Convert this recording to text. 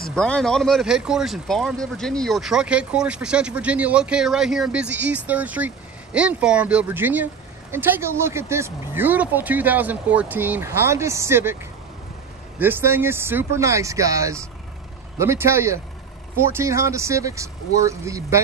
This is Brian, Automotive Headquarters in Farmville, Virginia, your truck headquarters for Central Virginia, located right here in busy East 3rd Street in Farmville, Virginia. And take a look at this beautiful 2014 Honda Civic. This thing is super nice, guys. Let me tell you, 14 Honda Civics were the